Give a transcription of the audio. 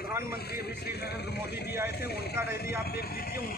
प्रधानमंत्री अभी श्री नरेंद्र मोदी जी आए थे, उनका रैली आप देख लीजिए।